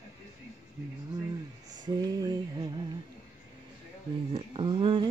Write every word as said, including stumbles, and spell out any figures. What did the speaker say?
You wanna see her in order.